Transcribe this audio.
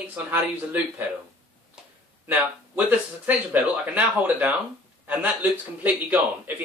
On how to use a loop pedal. Now, with this extension pedal, I can now hold it down, and that loop's completely gone. If you